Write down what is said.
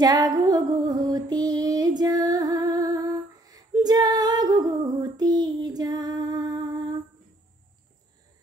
जागो गो तेजा, जागो गो तेजा।